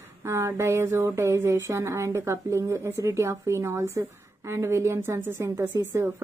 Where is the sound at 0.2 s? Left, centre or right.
Right.